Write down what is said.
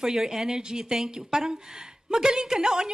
For your energy. Thank you. Parang magaling ka na on.